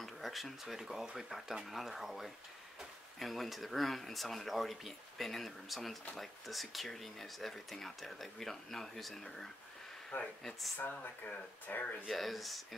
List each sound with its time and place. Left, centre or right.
0.0 s speech: centre
10.1 s speech: left
12.1 s speech: centre